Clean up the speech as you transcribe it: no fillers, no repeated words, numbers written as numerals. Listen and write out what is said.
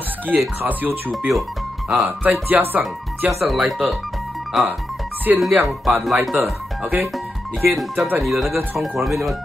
Ski 的卡西欧手表啊，再加上 lighter 啊，限量版 lighter，OK，你可以站在你的那个窗口那边。